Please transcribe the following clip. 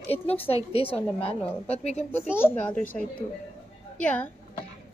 It looks like this on the manual, but we can put it on the other side too. Yeah.